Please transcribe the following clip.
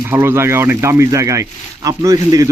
ভালো জায়গায়, অনেক দামি জায়গায়। আপনিও এখান থেকে।